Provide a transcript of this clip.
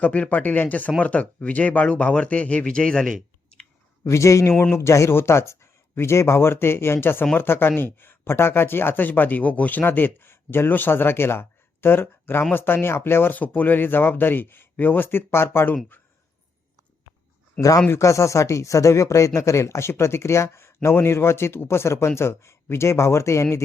कपिल पाटील यांचे समर्थक विजय बाळू भावर्ते हे विजयी झाले. विजयी निवडणूक जाहीर होताच विजय भावर्ते यांच्या समर्थकांनी फटाकाची आतषबाजी व घोषणा देत जल्लोष साजरा केला. तर ग्रामस्थांनी आपल्यावर सोपवलेली जबाबदारी व्यवस्थित पार पाडून ग्रामविकासासाठी सदैव प्रयत्न करेल, अशी प्रतिक्रिया नवनिर्वाचित उपसरपंच विजय भावर्ते यांनी दिली.